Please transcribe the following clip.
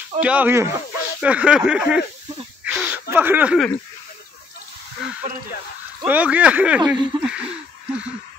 क्या हो गया? पकड़ो। हो गया।